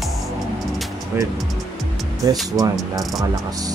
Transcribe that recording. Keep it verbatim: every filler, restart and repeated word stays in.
Well, this one, napakalakas.